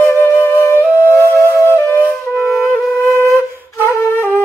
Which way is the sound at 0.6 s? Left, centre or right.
Left.